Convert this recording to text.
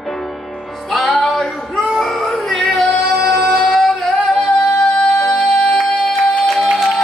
Staiu.